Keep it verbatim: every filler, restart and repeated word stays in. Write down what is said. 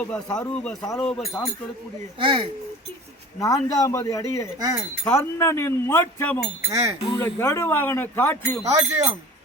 சரூப சாலோப சாம் சொல்லக்கூடிய நான்காம் பதி அடியே கர்ணனின் மோட்சமும் உன்னுடைய கருட வாகன காட்சியும் காட்சியும்.